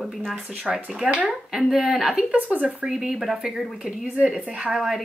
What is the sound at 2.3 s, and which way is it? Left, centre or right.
Speech, right.